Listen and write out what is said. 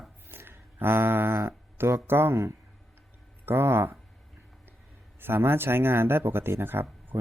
ตัวกล้อง ก็ สามารถใช้งานได้ปกตินะครับ